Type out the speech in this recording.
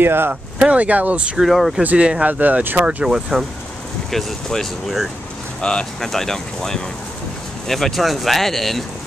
He apparently got a little screwed over because he didn't have the charger with him. Because this place is weird. Not that I don't blame him. And if I turn that in,